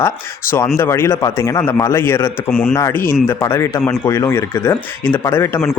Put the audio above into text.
So அந்த வழியில் பார்த்தீங்கன்னா அந்த மலை ஏறுறதுக்கு முன்னாடி இந்த படவேட்டம்மன் கோயிலும் இருக்குது. இந்த படவேட்டம்மன்